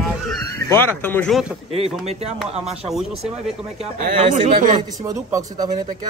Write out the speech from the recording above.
Bora, tamo junto? Ei, vamos meter a marcha hoje, você vai ver como é que é a pegada. É, você vai ver a gente em cima do palco, você tá vendo até aqui.